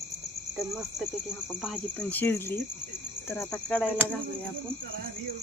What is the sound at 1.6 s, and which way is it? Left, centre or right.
Cricket, centre.